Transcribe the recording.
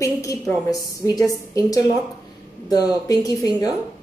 Pinky promise. We just interlock the pinky finger.